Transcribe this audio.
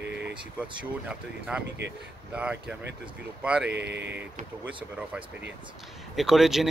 Situazioni, altre dinamiche da chiaramente sviluppare, e tutto questo però fa esperienza. E con le